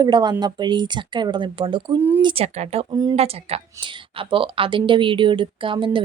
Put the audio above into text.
ഇവിടെ വന്നപ്പോഴീ ചക്ക ഇവിടെ നിൽപ്പുണ്ട്. കുഞ്ഞു ചക്ക കേട്ടോ, ഉണ്ട ചക്ക. അപ്പോൾ അതിന്റെ വീഡിയോ എടുക്കാമെന്ന്.